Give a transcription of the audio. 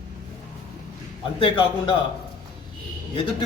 అంతేకాకుండా ఎదుటి